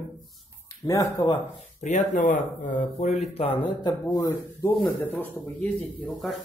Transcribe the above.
Мягкого, приятного полиуретана. Это будет удобно для того, чтобы ездить, и рука.